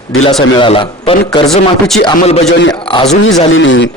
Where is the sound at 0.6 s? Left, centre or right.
Centre.